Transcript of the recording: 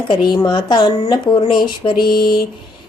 करी माता अन्नपूर्णेश्वरी.